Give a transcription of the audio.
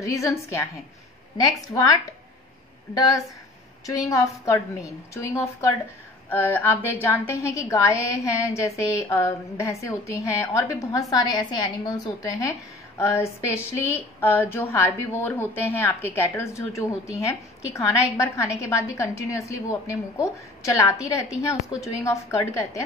Reasons क्या हैं। Next, what does chewing of cud mean? Chewing of cud आप जानते हैं कि गाय हैं, जैसे भैंसें होती हैं, और भी बहुत सारे ऐसे एनिमल्स होते हैं, स्पेशली जो हार्बीवोर होते हैं, आपके कैटल्स जो होती हैं कि खाना एक बार खाने के बाद भी कंटिन्यूअसली वो अपने मुंह को चलाती रहती हैं, उसको chewing of curd कहते हैं।